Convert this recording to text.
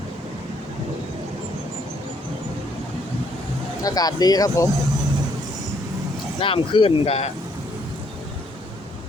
อากาศดีครับผม น้ำขึ้นกะ